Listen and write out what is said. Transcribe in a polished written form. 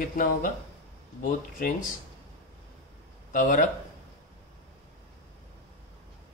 कितना होगा? Both trains cover up.